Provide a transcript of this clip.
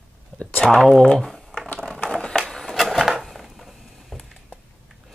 A towel.